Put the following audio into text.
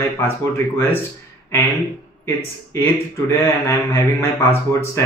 My passport request, and it's 8th today and I'm having my passport stamped.